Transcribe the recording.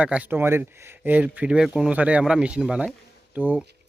কাস্টমারের ফিডব্যাক অনুসারে আমরা মেশিন বানাই। তো।